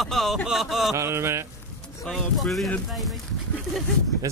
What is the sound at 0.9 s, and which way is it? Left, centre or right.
Speech, right.